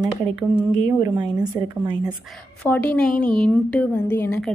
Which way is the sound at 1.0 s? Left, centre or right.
Centre.